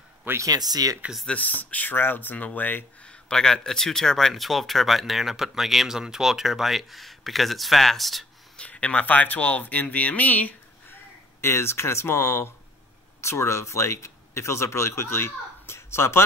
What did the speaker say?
Well, you can't see it because this shroud's in the way. But I got a 2 terabyte and a 12 terabyte in there, and I put my games on the 12 terabyte because it's fast. And my 512 NVMe is kind of small, sort of, like, it fills up really quickly. So I plan